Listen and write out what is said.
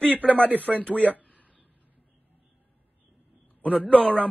People them a different way. You don't ramp.